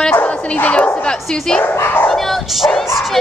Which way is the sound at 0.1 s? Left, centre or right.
Left.